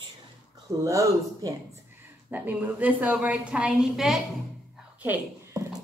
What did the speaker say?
Clothespins. Let me move this over a tiny bit. Okay.